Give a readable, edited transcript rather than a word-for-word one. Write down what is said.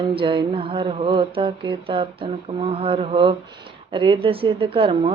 जाहि निहरहो, ताके ताप तनक मो हरहो। रिद्ध सिद्ध घर मो